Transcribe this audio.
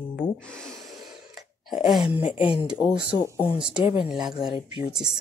And also owns Durban Luxury Beauty.